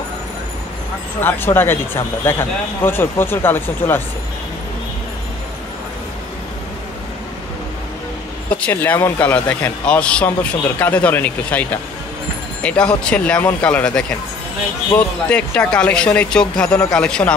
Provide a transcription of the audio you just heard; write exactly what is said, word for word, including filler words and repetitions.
আটশো টাকায় দিচ্ছি আমরা। দেখেন প্রচুর প্রচুর কালেকশন চলে আসছে। হচ্ছে লেমন কালার, দেখেন অসম্ভব সুন্দর। কাঁধে ধরেন একটু শাড়িটা, এটা হচ্ছে লেমন কালারে। দেখেন প্রত্যেকটা কালেকশনে চোখ ধাঁধানো কালেকশন।